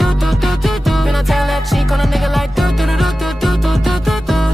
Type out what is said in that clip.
Do, do, do, do, do. Then I turn left cheek on a nigga like do, do, do, do, do, do, do, do, do.